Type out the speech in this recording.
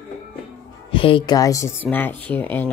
Hey guys, it's Matt here, and